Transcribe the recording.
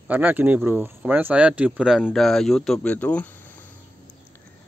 Karena gini bro, kemarin saya di beranda YouTube itu.